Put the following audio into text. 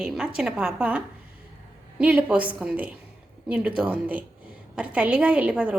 మా చిన్న పాప నీళ్లు పోసుకుంది, నిండుతూ ఉంది. మరి తల్లిగా వెళ్ళి 10.